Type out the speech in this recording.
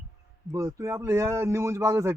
बरं, तुम्ही आपल्या ह्या निमूनच्या बागेसाठी.